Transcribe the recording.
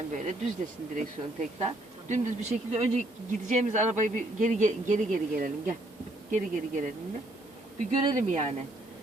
Böyle düzlesin direksiyonu tekrar. Dümdüz bir şekilde önce gideceğimiz arabayı bir geri geri geri geri gelelim. Gel. Geri geri gelelim bir. Bir görelim yani.